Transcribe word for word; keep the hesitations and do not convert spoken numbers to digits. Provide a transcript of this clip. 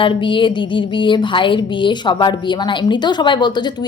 বিয়ে, দিদির বিয়ে, ভাইয়ের বিয়ে, সবার বিয়ে, মানে এমনিতেও সবাই বলতো যে তুই।